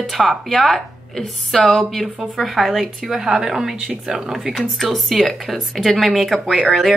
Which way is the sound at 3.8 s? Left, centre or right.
Right.